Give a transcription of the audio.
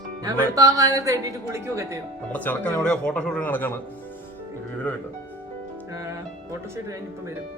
ഞാൻ വെളുപ്പാങ്കാലത്ത് എണീറ്റ് കുളിക്കുകയൊക്കെ ചെയ്തു. നമ്മുടെ ചെറുക്കൻ എവിടെയോ ഫോട്ടോഷൂട്ടിന് നടക്കാണ്, ഒരു വിവരമില്ല. ഫോട്ടോഷൂട്ട് കഴിഞ്ഞ് ഇപ്പം വരും.